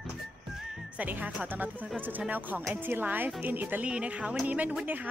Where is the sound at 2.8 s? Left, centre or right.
Right.